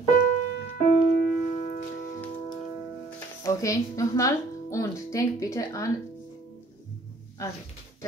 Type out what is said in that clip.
Okay, nochmal. Und denk bitte an, also.